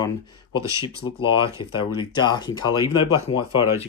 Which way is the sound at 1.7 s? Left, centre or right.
Centre.